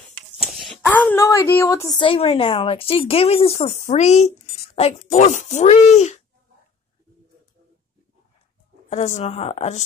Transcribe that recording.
I have no idea what to say right now. Like, she gave me this for free. Like, for free? I just don't know how. I just.